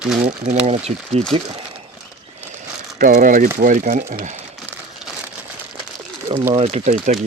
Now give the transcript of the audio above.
ഇനി ഇതിനങ്ങനെ ചുറ്റിയിട്ട് കവർ ഇളകി പോകാതിരിക്കാൻ നന്നായിട്ട് ടൈറ്റാക്കി.